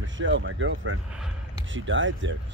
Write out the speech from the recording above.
Michelle, my girlfriend, she died there.